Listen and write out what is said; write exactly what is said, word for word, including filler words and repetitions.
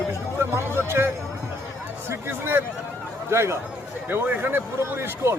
বিষ্ণুপুরের মানুষ হচ্ছে শ্রীকৃষ্ণের জায়গা এবং এখানে পুরোপুরি ইস্কন।